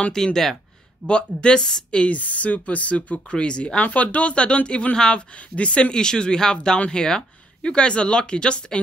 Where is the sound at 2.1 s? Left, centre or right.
Left.